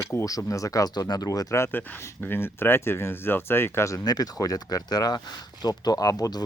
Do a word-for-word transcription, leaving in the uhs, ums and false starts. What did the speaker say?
Щоб не заказувати одне, друге, третє. Він третє, він взяв це і каже, не підходять картера. Тобто або.